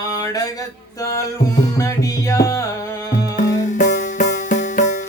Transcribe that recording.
நாடகத்தால் உன்னடியார்.